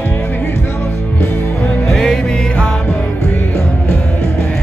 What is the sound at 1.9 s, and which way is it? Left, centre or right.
Music, centre.